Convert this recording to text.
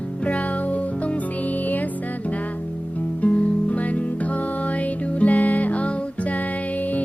เราต้องเสียสละ มันคอยดูแลเอาใจ